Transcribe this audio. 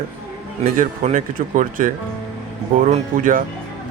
নিজের ফোনে কিছু করছে। বরুণ পূজা।